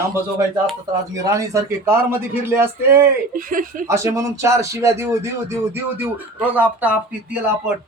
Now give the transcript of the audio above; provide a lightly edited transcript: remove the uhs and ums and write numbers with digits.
अंबाजोगाईचं असतं तर आज मी राणीसारखे कार मध्ये फिरले असते. असे म्हणून चार शिव्या देऊ देऊ देऊ देऊ देऊ, रोज आपटा आपटी तेल आपट.